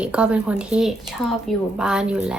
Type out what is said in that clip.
ก็เป็นคนที่ชอบอยู่บ้านอยู่แล้ว